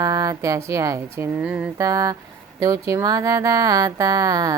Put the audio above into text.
त्याशी आहे चिंता, तोची माझा दाता.